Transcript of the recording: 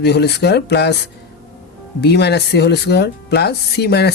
B whole square plus B minus C whole square plus C minus.